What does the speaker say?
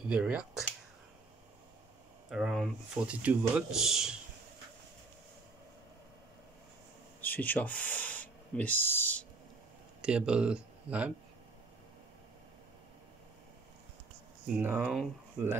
Variac, around 42 volts. Switch off this table lamp. Now